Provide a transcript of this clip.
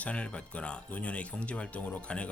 유산을 받거나 노년의 경제활동으로 가내가.